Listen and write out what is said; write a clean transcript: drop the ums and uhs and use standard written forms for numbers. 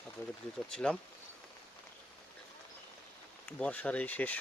আপনাকে দিতে চাচ্ছিলাম। বর্ষার এই শেষ।